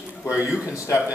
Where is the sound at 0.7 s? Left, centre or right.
Left.